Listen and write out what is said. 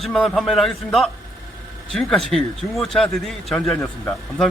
10만원 판매를 하겠습니다. 지금까지 중고차 대디 전지한이었습니다. 감사합니다.